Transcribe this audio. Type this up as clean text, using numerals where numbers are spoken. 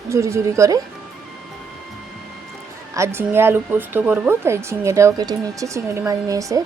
ঝুরি ঝুরি করে। আর ঝিঙে আলু পোস্ত করব, তাই ঝিঙেটাও কেটে নিচ্ছি। চিংড়ি মাছ নিয়ে এসে।